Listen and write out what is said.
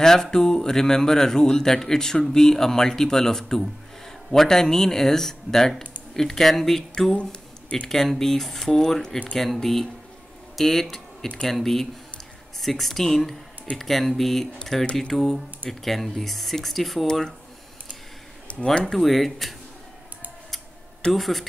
Have to remember a rule that it should be a multiple of 2. What I mean is that it can be 2, it can be 4, it can be 8, it can be 16, it can be 32, it can be 64, 128, 256.